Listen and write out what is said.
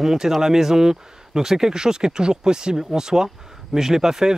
Monter dans la maison. Donc c'est quelque chose qui est toujours possible en soi, mais je ne l'ai pas fait.